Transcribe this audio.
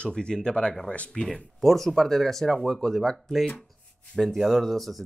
Suficiente para que respire. Por su parte trasera, hueco de backplate, ventilador de 12